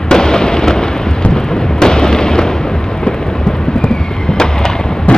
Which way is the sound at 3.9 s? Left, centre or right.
Left.